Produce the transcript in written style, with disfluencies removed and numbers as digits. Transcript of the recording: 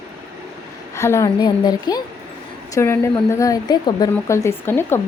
Hello అండి అందరికీ. చూడండి, ముందుగా అయితే కొబ్బరి ముక్కలు తీసుకొని కొబ్బరి.